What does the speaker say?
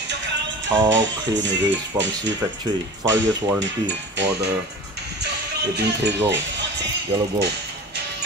How clean it is from C factory. 5 years warranty for the 18K gold, yellow gold.